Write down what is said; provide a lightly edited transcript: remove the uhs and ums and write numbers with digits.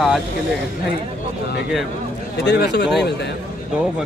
आज के लिए इतना ही। देखिए इतने पैसों में इतना ही मिलता है। दो।